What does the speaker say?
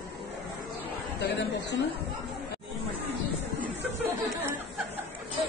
Taga-Dambox na?